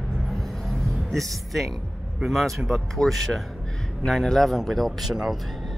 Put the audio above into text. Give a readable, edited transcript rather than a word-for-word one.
This thing reminds me about Porsche 911 with option of